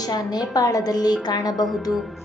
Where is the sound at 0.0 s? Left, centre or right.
Left.